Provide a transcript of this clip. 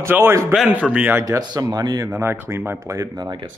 It's always been for me. I get some money and then I clean my plate and then I get